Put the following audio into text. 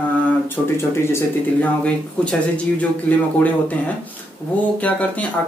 छोटी छोटी जैसे तितलियां हो गई, कुछ ऐसे जीव जो कीड़े मकोड़े होते हैं, वो क्या करते हैं,